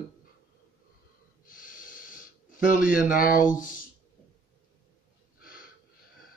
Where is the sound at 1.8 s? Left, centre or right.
Left.